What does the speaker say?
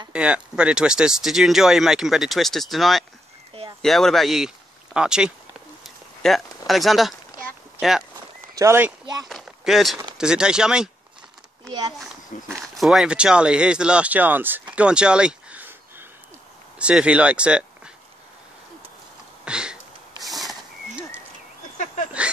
Yeah, breaded twisters. Did you enjoy making breaded twisters tonight? Yeah. Yeah, what about you, Archie? Yeah. Alexander? Yeah. Yeah. Charlie? Yeah. Good. Does it taste yummy? Yes. We're waiting for Charlie. Here's the last chance. Go on, Charlie. See if he likes it.